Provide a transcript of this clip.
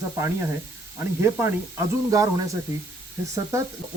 पाणी आहे आणि हे पाणी अजून गार होण्यासाठी हे सतत.